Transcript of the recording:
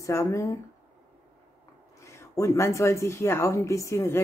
Sammeln. Und man soll sich hier auch ein bisschen